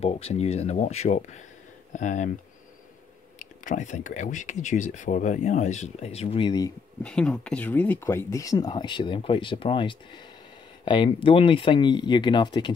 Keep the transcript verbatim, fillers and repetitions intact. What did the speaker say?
Box and use it in the workshop. Um, I'm trying to think what else you could use it for, but you know, it's, it's really, you know, it's really quite decent actually. I'm quite surprised. Um, the only thing you're gonna have to consider